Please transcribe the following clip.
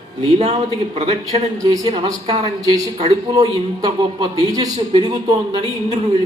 లీలావతికి ప్రదక్షిణం చేసి నమస్కారం చేసి కడుపులో ఇంత గొప్ప తేజస్సు పెరుగుతోందని ఇంద్రుడు వెళ్ళి.